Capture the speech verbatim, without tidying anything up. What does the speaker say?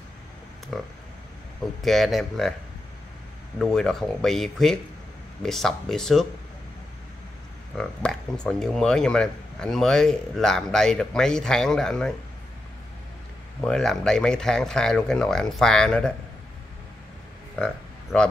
Ok anh em nè, đuôi rồi không bị khuyết, bị sọc, bị xước. Bạc cũng còn như mới nhưng mà anh mới làm đây được mấy tháng đó anh ấy, mới làm đây mấy tháng thay luôn cái nồi Alpha nữa đó. Đó. Rồi.